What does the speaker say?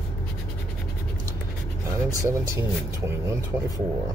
9, 17, 21, 24.